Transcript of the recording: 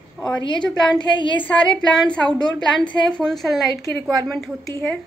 और ये जो प्लांट है, ये सारे plants outdoor plants हैं, फुल सनलाइट की रिक्वायरमेंट होती है।